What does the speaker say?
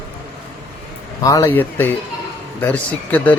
ஆலயத்தை தரிசிக்க.